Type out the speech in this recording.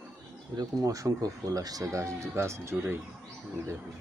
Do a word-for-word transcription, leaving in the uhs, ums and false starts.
এরকম অসংখ্য ফুল আসছে গাছ গাছ জুড়েই দেখুন।